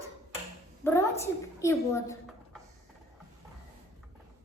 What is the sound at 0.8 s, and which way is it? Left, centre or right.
A woman's voice, centre.